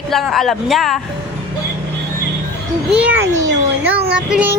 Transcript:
Lang ang alam niya. Hindi yan yun. No, nga.